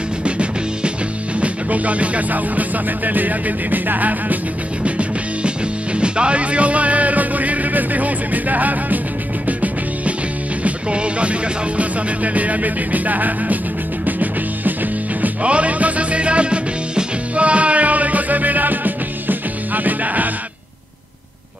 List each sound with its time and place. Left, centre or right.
0.2 s music: right
4.8 s music: right
10.6 s music: right
15.4 s music: right